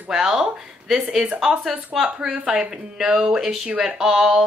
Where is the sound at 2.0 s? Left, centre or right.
Centre.